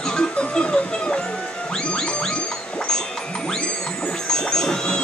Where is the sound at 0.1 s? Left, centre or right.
Centre.